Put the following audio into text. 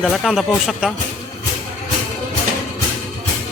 त्याला कांदा पाहू शकता.